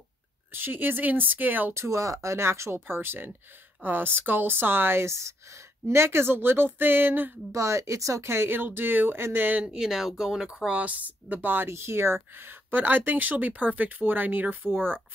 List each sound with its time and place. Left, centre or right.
0.5 s speech: right
1.7 s speech: right
5.0 s speech: right
5.9 s speech: right
7.5 s speech: right
8.3 s speech: right
9.6 s speech: centre
9.8 s speech: centre; by 15.0 s right